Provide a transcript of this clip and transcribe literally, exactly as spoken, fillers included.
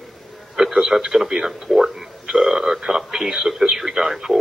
because that's gonna be an important, uh, kind of piece of history going forward.